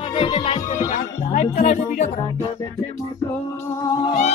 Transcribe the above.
Live ଚଲା, video କର।